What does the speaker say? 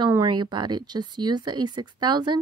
Don't worry about it. Just use the A6000.